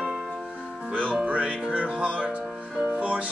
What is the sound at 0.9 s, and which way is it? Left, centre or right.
Speech, right.